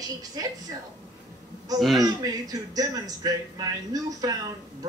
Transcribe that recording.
Sheep said so. Allow me to demonstrate my newfound.